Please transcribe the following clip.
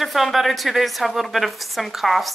They're feeling better too. They just have a little bit of some coughs.